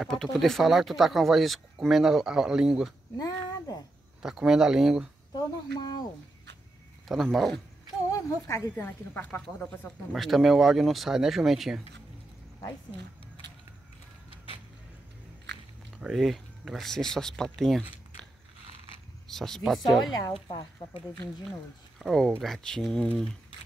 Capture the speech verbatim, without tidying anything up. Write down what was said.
É pra tu poder falar que tu tá com a voz comendo a, a língua. Nada. Tá comendo a língua. Tô normal. Tá normal? Tô, não vou ficar gritando aqui no parque pra acordar o pessoal que não. Mas também o áudio não sai, né, jumentinha? Vai sim. Aí, gracinha suas patinhas. Suas patinhas. Vim só olhar o parque pra poder vir de noite. Ô, gatinho.